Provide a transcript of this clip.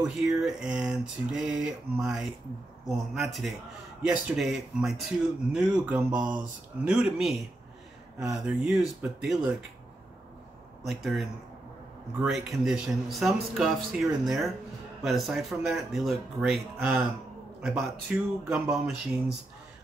Here, and today my, well, not today, yesterday, my two new gumballs, new to me, they're used, but they look like they're in great condition. Some scuffs here and there, but aside from that, they look great. I bought two gumball machines.